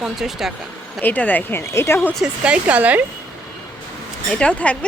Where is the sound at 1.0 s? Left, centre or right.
Left.